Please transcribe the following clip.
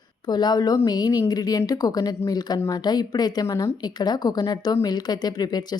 పులావ్లో main ingredient coconut milk అనమాట. ఇప్పుడైతే మనం ఇక్కడ కోకోనట్తో మిల్క్ అయితే ప్రిపేర్.